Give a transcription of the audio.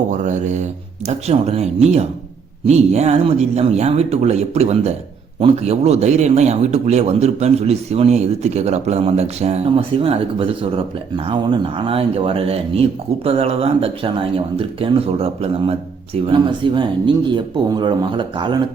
வர்றாரு. தக்ஷன் உடனே, நீயா, நீ ஏன் அனுமதி இல்லாமல் என் வீட்டுக்குள்ளே எப்படி வந்த? உனக்கு எவ்வளோ தைரியம் தான் என் வீட்டுக்குள்ளேயே வந்திருப்பேன்னு சொல்லி சிவனையே எதிர்த்து கேட்குறாப்புல நம்ம தக்ஷன். நம்ம சிவன் அதுக்கு பதில் சொல்கிறாப்புல, நான் ஒன்று நானா இங்கே வரல, நீ கூப்பிட்டதால தான் தக்ஷா நான் இங்கே வந்திருக்கேன்னு சொல்கிறாப்புல நம்ம சிவன். நம்ம சிவன், நீங்கள் எப்போ உங்களோட மகளை காலனுக்கு